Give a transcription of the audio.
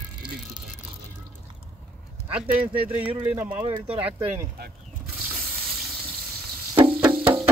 ಹಾಕ್ತಾ ಇದೀನಿ ಸ್ನೇಹಿತರೆ, ಈರುಳ್ಳಿ ನಮ್ಮ ಮಾವ ಹೇಳ್ತವ್ರೆ ಹಾಕ್ತಾ ಇದೀನಿ.